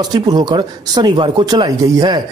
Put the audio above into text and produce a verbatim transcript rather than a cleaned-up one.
समस्तीपुर होकर शनिवार को चलाई गई है।